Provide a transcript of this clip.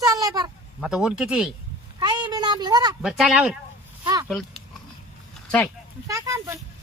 चाललंय फार. मग आता ऊन किती? काही बी ना आपलं धरा. बरं चाल आवर. हा. चल चल. काय काम पण?